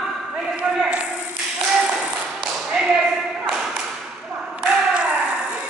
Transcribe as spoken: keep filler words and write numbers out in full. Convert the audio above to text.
Angus, come here. Come here. Angus, come on. Come on. Yeah.